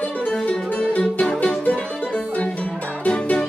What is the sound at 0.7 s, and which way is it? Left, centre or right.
Music, left.